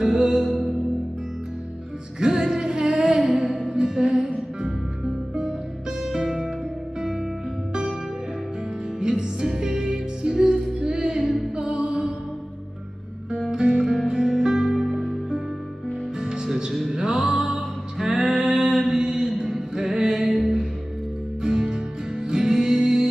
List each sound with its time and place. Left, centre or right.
0.0 s music: centre
2.1 s music: right
3.0 s music: centre
9.0 s music: right
10.9 s music: right
11.5 s music: right
13.5 s music: right; by 15.1 s centre
16.2 s music: right
17.2 s music: centre
18.0 s music: right
18.4 s music: centre
21.4 s music: right